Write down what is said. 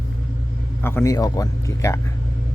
เอาคันนี้ออกก่อนเกะกะ